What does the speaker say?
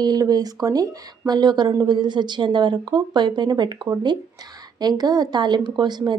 నీళ్ళు వేసుకొని మళ్ళీ ఒక 2 విజిల్స్ వచ్చేంత వరకు పొయ్యి పైన పెట్టుకోండి. ఇంకా తాలింపు కోసం.